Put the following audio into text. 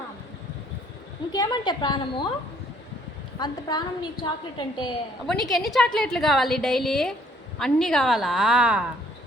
ఇంకేమంటే ప్రాణము? అంత ప్రాణం నీకు చాక్లెట్ అంటే. అబ్బో, నీకు ఎన్ని చాక్లెట్లు కావాలి డైలీ? అన్నీ కావాలా?